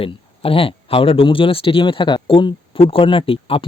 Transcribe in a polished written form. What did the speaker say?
আর হ্যাঁ, হাওড়া ডুমুরজলা স্টেডিয়ামে থাকা কোন ফুড কর্নারটি আপনার